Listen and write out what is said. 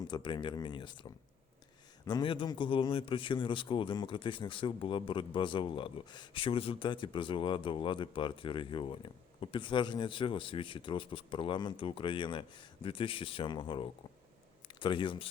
Та прем'єр-міністром. На мою думку, головною причиною розколу демократичних сил була боротьба за владу, що в результаті призвела до влади Партію регіонів. У підтвердження цього свідчить розпуск парламенту України 2007 року. Трагізм.